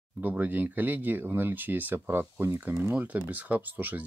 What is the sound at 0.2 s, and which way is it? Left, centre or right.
Speech, right.